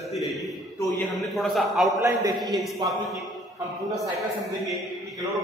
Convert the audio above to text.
चलती रहेगी। तो ये हमने थोड़ा सा आउटलाइन देखी है इस पाथवे की, हम पूरा साइकिल समझेंगे कि।